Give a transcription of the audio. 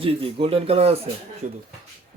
জি, golden colour আছে শুধু।